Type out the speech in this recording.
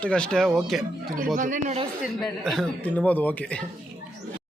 ಅಷ್ಟೇ, ಓಕೆ, ತಿನ್ಬೋದು. ಬಂದ್ರೆ ನೂಡಲ್ಸ್ ತಿನ್ಬೇಡ್ರಿ. ತಿನ್ಬೋದು, ಓಕೆ.